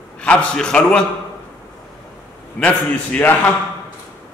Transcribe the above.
حبسي خلوه، نفي سياحة.